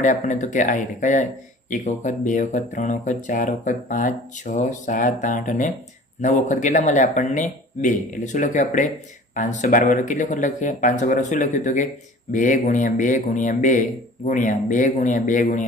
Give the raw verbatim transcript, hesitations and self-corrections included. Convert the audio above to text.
આપણને? તો કે આ રીતે કયા? એક વખત, બે વખત, ત્રણ વખત, ચાર વખત, પાંચ, છ, સાત, આઠ અને નવ વખત. કેટલા મળે આપણને? બે. એટલે શું લખ્યું આપણે? પાંચસો બાર બરાબર કેટલી વખત લખ્યું? પાંચસો બાર શું લખ્યું? તો કે બે ગુણ્યા બે ગુણ્યા બે ગુણ્યા બે ગુણ્યા બે ગુણ્યા.